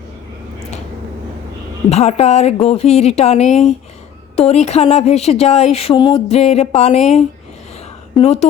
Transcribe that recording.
ভাটার গভীর টানে তরিখানা ভেসে যায় সমুদ্রের পানে। নতুন।